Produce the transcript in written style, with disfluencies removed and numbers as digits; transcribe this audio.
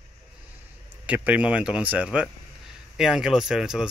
che per il momento non serve, e anche lo stereo iniziato.